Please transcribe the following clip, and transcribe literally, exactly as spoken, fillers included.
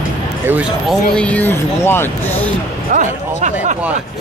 It was only used once. And only once.